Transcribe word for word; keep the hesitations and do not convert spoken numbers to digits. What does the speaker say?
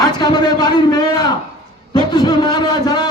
আজকে আমাদের বাড়ির মেয়েরা, প্রত্যেক মারা যারা।